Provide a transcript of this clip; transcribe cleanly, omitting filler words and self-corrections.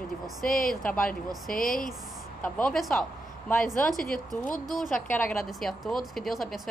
De vocês, o trabalho de vocês, tá bom, pessoal? Mas antes de tudo, já quero agradecer a todos, que Deus abençoe.